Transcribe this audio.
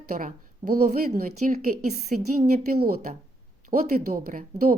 Було видно тільки із сидіння пілота. От і добре, добре.